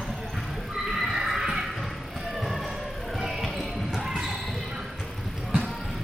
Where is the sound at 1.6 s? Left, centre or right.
Centre.